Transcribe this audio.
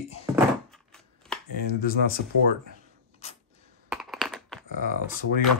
And it does not support. So what you have